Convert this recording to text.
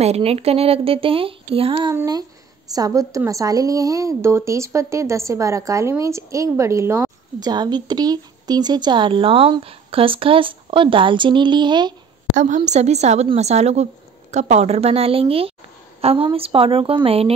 Marinate करने रख देते हैं। यहाँ हमने साबुत मसाले लिए हैं, 2 तेज पत्ते, 10 से 12 काली मिर्च, 1 बड़ी लौंग, जावित्री, 3 से 4 लौंग, खसखस और दालचीनी ली है। अब हम सभी साबुत मसालों को का पाउडर बना लेंगे। अब हम इस पाउडर को मैरिनेट।